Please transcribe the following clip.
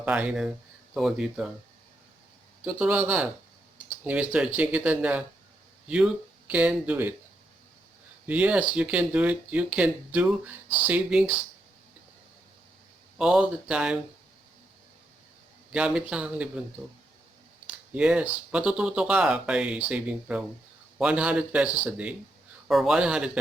Pahina tungkol dito. Tuturuan ka ni Mr. Chinkee Tan na you can do it. Yes, you can do it. You can do savings all the time. Gamit lang ang librong to. Yes, matututo ka kay saving from 100 pesos a day or 100.